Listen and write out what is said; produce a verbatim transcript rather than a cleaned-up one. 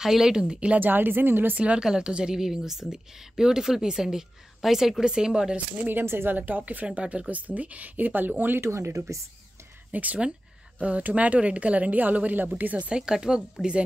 Highlight ఉంది. ఇలా జాల్ డిజైన్, ఇందులో సిల్వర్ కలర్తో జరీ వీవింగ్ వస్తుంది. బ్యూటిఫుల్ పీస్ అండి. పై సైడ్ కూడా సేమ్ బార్డర్ వస్తుంది. మీడియం సైజ్ వాళ్ళ టాప్కి ఫ్రంట్ పార్ట్ వరకు వస్తుంది. ఇది పళ్ళు, only two hundred rupees. Next one tomato red colour అండి. ఆల్ ఓవర్ ఇలా బుటీస్ వస్తాయి. Cut work design.